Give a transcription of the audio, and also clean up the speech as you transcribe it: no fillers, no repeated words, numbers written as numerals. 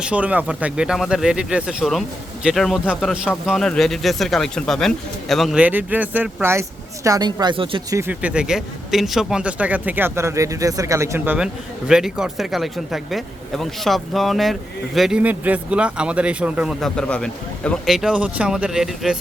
শোরুমে অফার থাকবে। এটা আমাদের রেডি ড্রেসের শোরুম, যেটার মধ্যে আপনারা সব ধরনের রেডি ড্রেসের কালেকশন পাবেন এবং রেডি ড্রেসের price, starting price হচ্ছে 350 থেকে, 350 টাকা থেকে আপনারা রেডি ড্রেসের কালেকশন পাবেন। রেডি কটসের কালেকশন থাকবে এবং সব ধরনের রেডিমেড ড্রেসগুলো আমাদের এই শোরুমটার মধ্যে আপনারা পাবেন। এবং এটাও হচ্ছে আমাদের রেডি ড্রেস।